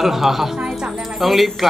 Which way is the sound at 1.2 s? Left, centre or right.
Centre.